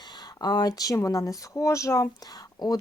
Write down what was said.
Чим вона не схожа. От.